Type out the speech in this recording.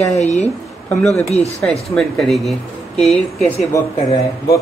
है ये, तो हम लोग अभी इसका एस्टिमेट करेंगे कि ये कैसे वर्क कर रहा है। वर्क।